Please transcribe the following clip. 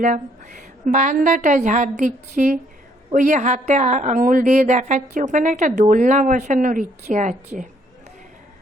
বারান্দাটা ঝাড় দিচ্ছি, ওই যে হাতে আঙুল দিয়ে দেখাচ্ছি, ওখানে একটা দোলনা বসানোর ইচ্ছে আছে।